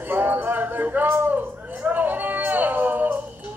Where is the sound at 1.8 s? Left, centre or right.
Right.